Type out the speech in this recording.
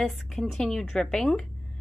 This continue dripping.